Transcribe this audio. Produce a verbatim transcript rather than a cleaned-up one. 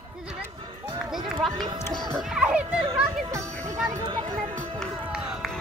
There's a, there's a rocket. Yeah, it's a rocket. We gotta go get another one.